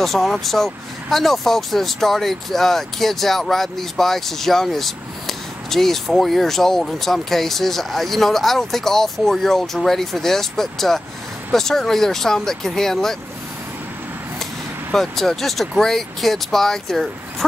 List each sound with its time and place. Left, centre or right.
0.0 s speech: centre
15.0 s speech: centre